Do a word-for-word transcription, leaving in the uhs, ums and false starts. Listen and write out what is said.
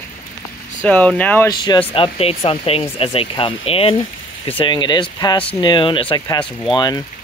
So now it's just updates on things as they come in. Considering it is past noon, it's like past one.